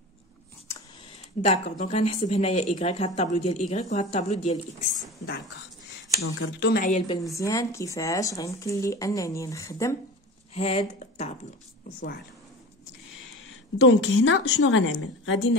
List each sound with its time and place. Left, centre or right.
1.4 s speech: left
6.2 s a woman's voice: left
6.7 s a woman's voice: left
7.2 s speech: centre
10.5 s speech: left
13.5 s a woman's voice: left